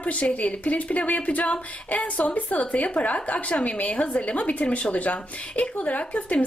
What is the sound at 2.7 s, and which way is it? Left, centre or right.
A woman's voice, left.